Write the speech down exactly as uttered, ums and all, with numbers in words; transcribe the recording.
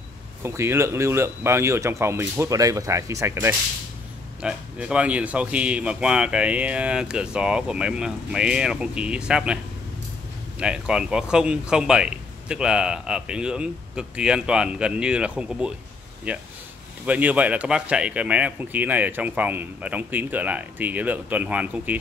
Không khí lượng lưu lượng bao nhiêu trong phòng mình hút vào đây và thải khí sạch ở đây. Đấy, các bác nhìn sau khi mà qua cái cửa gió của máy máy lọc không khí Sharp này. Đấy, còn có không không bảy, tức là ở cái ngưỡng cực kỳ an toàn, gần như là không có bụi. Yeah. Vậy như vậy là các bác chạy cái máy lọc không khí này ở trong phòng và đóng kín cửa lại thì cái lượng tuần hoàn không khí.